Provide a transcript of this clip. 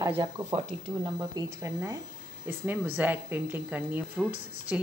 आज आपको 42 number page करना है। इसमें मोज़ेक पेंटिंग करनी है, फ्रूट्स स्टिल।